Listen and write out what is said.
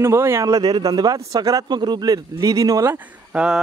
भयो, यहाँलाई धेरै धन्यवाद। सकारात्मक रूपले लिइदिनु होला।